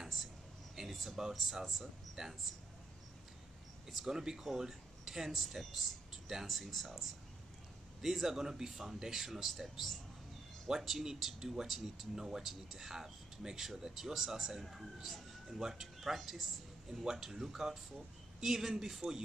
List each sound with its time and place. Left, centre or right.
0.7 s a sound: centre
1.3 s speech: centre
3.9 s speech: centre
8.0 s speech: centre
14.6 s speech: centre